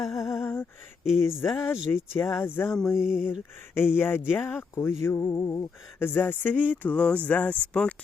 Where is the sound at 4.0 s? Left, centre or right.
Left.